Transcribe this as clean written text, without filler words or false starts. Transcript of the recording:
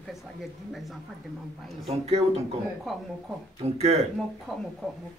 Fait ça, j'ai dit mes enfants de m'envoyer. Ton cœur ou ton corps? Mon corps, mon corps. Ton cœur. Mon corps, mon corps, mon